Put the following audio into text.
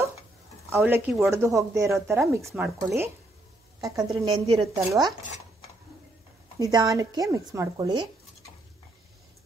ಅವಲಕ್ಕಿ ಒಡೆದು ಹೋಗದೆ ಇರೋ ಥರ ಮಿಕ್ಸ್ ಮಾಡ್ಕೊಳ್ಳಿ, ಯಾಕಂದರೆ ನೆಂದಿರುತ್ತಲ್ವ. ನಿಧಾನಕ್ಕೆ ಮಿಕ್ಸ್ ಮಾಡ್ಕೊಳ್ಳಿ.